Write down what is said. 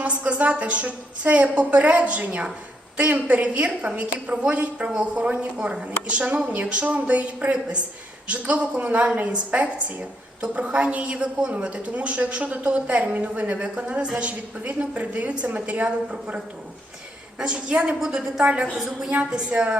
Сказати, що це є попередження тим перевіркам, які проводять правоохоронні органи. І, шановні, якщо вам дають припис житлово-комунальна інспекція, то прохання її виконувати, тому що якщо до того терміну ви не виконали, значить, відповідно передаються матеріали в прокуратуру. Значить, я не буду в деталях зупинятися.